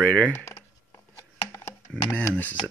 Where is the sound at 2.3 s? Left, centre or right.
Left.